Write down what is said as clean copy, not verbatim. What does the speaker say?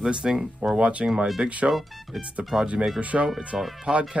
Listening or watching my big show. It's the Prodigy Maker Show. It's on podcast.